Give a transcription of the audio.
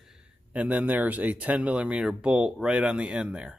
And then there's a 10 millimeter bolt right on the end there.